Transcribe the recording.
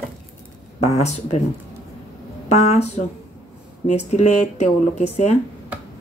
Paso, perdón, paso mi estilete o lo que sea.